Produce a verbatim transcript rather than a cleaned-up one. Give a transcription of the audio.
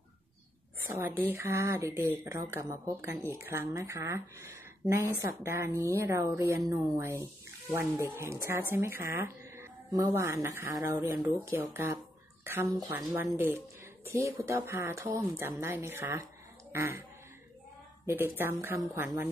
สวัสดีค่ะเด็กๆ เรากลับมาพบกันอีกครั้งนะคะ ในสัปดาห์นี้เราเรียนหน่วยวันเด็กแห่งชาติใช่ไหมคะ เมื่อวานนะคะเราเรียนรู้เกี่ยวกับคำขวัญวันเด็กที่คุณเต้าพาท่องจำได้ไหมคะ อ่ะ เด็กๆจำคำขวัญวัน